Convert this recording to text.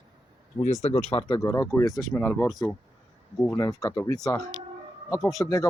2024 roku. Jesteśmy na dworcu głównym w Katowicach. Od poprzedniego